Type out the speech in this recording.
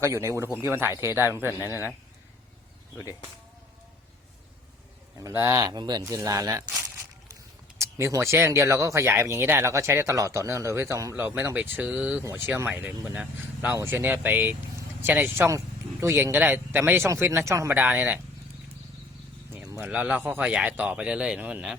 ก็อยู่ในอุณหภูมิที่มันถ่ายเทได้เพื่อนๆนะเนี่ยนะ ดูดิ เห็นไหมล่ะเพื่อนๆขึ้นลานแล้ว มีหัวเชื้ออย่างเดียวเราก็ขยายอย่างนี้ได้เราก็ใช้ได้ตลอดต่อเนื่องเลยเราไม่ต้องไปซื้อหัวเชื้อใหม่เลยเพื่อนๆนะเราเอาหัวเชื้อเนี้ยไปแช่ในช่องตู้เย็นก็ได้ แต่ไม่ใช่ช่องฟิตนะช่องธรรมดานี่แหละ เนี่ยเหมือนเราก็ขยายต่อไปเรื่อยๆนะเพื่อนนะ